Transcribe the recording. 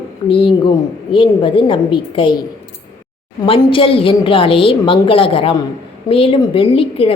நீங்கும் என்பது நம்பிக்கை. மஞ்சள் என்றாலே மங்களகரம். மேலும் வெள்ளிக்கிழமை.